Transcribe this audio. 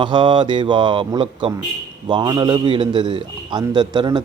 மகாதேவா முழக்கம் வானளவு எழுந்தது. அந்த தருண.